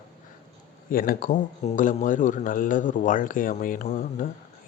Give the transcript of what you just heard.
எனக்கும் உங்களை மாதிரி ஒரு நல்லது ஒரு வாழ்க்கை அமையணும்னு.